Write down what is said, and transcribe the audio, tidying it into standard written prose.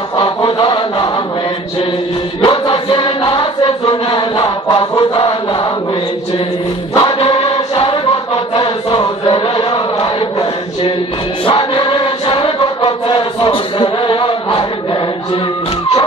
Pa Khuda la ngwenchi, Yo tsake na se zune la pa Khuda la ngwenchi, Ngade shar go to te so zere yo hai benchi, Ngade shar go to te so zere yo hai benchi.